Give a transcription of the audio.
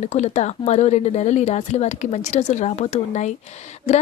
అనుకూలత మరో 2 నెలలు ఈ రాశుల వారికి మంచి రోజులు రాబోతూ ఉన్నాయి.